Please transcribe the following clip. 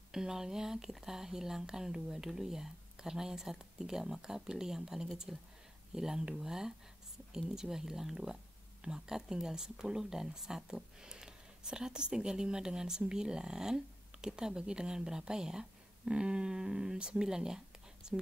Nolnya kita hilangkan 2 dulu ya, karena yang 1 3, maka pilih yang paling kecil. Hilang 2, ini juga hilang 2. Maka tinggal 10 dan 1. 135 dengan 9 kita bagi dengan berapa ya? 9 ya.